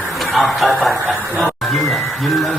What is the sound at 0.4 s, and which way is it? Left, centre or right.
Speech, centre.